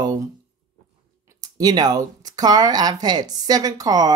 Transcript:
You know, car, I've had 7 cars.